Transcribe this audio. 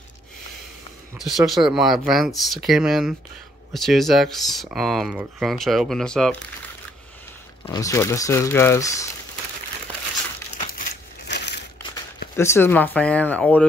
This looks like my events that came in with Series X. We're going to try to open this up. Let's see what this is, guys. This is my fan. I ordered.